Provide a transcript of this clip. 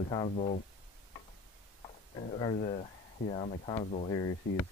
The Kansbol, on the Kansbol here, you see it's